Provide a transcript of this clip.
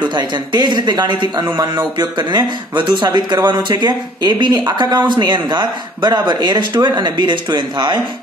થાય છે. તે જ રીતે ગાણિતિક અનુમાનનો ઉપયોગ કરીને વધુ સાબિત કરવાનું છે કે ab ની આખા કૌંસની n ઘાત બરાબર a raise to n અને b raise to n થાય.